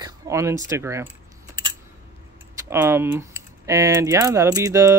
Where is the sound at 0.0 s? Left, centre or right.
Centre.